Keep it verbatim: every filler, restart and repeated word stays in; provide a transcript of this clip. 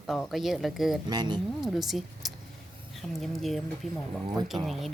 ต่อก็เยอะเหลือเกิน แม่นี่ อืมดูสิคำเยิ้มๆดูพี่หมอบอกต้องกินอย่างนี้